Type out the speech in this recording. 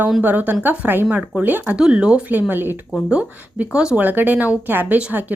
Brown ಬರೋ ತನಕ fry ಮಾಡ್ಕೊಳ್ಳಿ. ಅದು ಲೋ ಫ್ಲೇಮಲ್ಲಿ ಇಟ್ಕೊಂಡು, because ಒಳಗಡೆ ನಾವು ಕ್ಯಾಬೇಜ್.